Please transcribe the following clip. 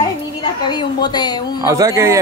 En mi vida que vi un bote, un O sea que